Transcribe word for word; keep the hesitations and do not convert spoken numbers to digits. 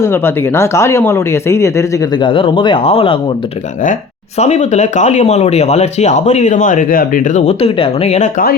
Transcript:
பார்த்தீங்கன்னா காளியம்மாளுடைய செய்தியை தெரிஞ்சுக்கிறதுக்காக ரொம்பவே ஆவலாகவும் இருந்துட்டு இருக்காங்க. சமீபத்தில் காளியம்மாளுடைய வளர்ச்சி அபரிவிதமாக இருக்கு அப்படின்றத ஒத்துக்கிட்டே ஆகணும். ஏன்னா காளி